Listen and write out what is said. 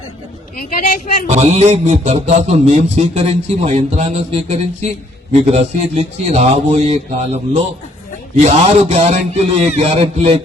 వెంకటేశ్వర్. మళ్ళీ మీ దరఖాస్తులు మేము స్వీకరించి, మా యంత్రాంగం స్వీకరించి, మీకు రసీదులు ఇచ్చి, రాబోయే కాలంలో ఈ 6 గ్యారంటీలు ఏ గ్యారంటీలు.